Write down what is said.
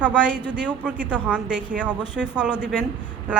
সবাই যদি উপকৃত হন দেখে অবশ্যই ফলো দিবেন।